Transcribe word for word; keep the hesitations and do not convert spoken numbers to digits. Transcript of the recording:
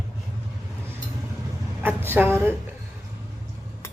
അച്ചാറ്.